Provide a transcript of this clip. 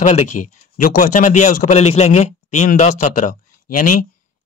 पहले देखिए जो क्वेश्चन में दिया है उसको पहले लिख लेंगे 3 10 17, यानी